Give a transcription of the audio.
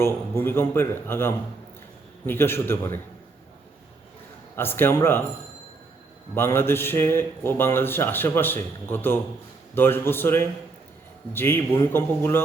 ভূমিকম্পের আগাম নিকাশ হতে পারে। আজকে আমরা বাংলাদেশে ও বাংলাদেশের আশেপাশে গত 10 বছরে যেই ভূমিকম্পগুলো।